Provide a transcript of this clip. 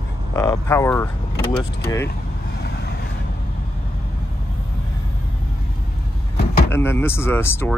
Power lift gate. And then this is a story.